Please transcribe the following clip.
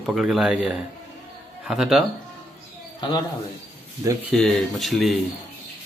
पकड़ के लाया गया है। हाथ हटाओ, देखिए मछली।